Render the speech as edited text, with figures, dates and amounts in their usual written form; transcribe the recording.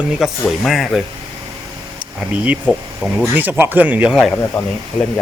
นี้ก็สวยมากเลย RB 26ตรงรุ่นนี่เฉพาะเครื่องอย่างเดียวเท่าไหร่ครับเนี่ยตอนนี้เล่น